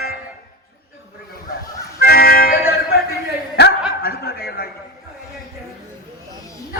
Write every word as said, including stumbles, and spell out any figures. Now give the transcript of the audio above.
அதுக்குள்ள கையை விடாதீங்க.